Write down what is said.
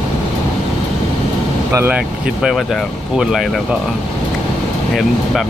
ตอนแรกคิดไปว่าจะพูดอะไรแล้วก็ เห็นแบบ